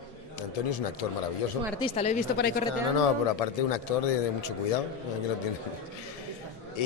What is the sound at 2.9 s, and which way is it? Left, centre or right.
Speech, left.